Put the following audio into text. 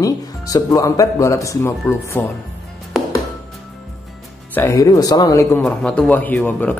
Ini 10 ampere 250 volt. Saya akhiri, wassalamualaikum warahmatullahi wabarakatuh.